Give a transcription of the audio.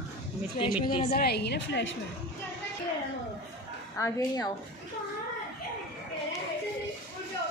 मिट्टी मिट्टी नजर आएगी ना फ्लैश में। आगे ही आओ।